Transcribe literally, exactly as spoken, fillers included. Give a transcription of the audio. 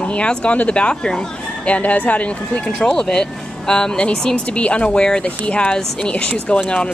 He has gone to the bathroom and has had in complete control of it, um, and he seems to be unaware that he has any issues going on.